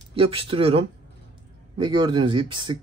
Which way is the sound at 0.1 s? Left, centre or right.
Centre.